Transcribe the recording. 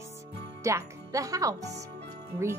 Deck the house. Wreath.